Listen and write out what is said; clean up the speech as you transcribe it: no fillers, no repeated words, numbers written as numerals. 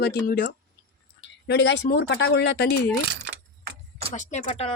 ಇವತ್ತಿನ ವಿಡಿಯೋ ನೋಡಿ ಗಾಯ್ಸ್, ಮೂರು ಪಟಗಳನ್ನ ತಂದಿದ್ದೀವಿ. ಫಸ್ಟ್ನೇ ಪಟ.